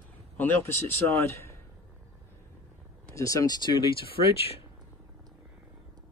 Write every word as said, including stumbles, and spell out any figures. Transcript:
On the opposite side is a seventy-two litre fridge.